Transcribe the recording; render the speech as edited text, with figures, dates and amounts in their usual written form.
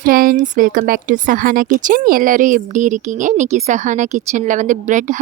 Friends, welcome back to Sahana kitchen. எல்லோரும் எப்படி இருக்கீங்க? இன்றைக்கி சஹானா கிச்சனில் வந்து பிரெட்